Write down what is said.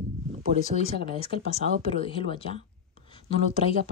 Por eso dice, agradezca el pasado, pero déjelo allá. No lo traiga.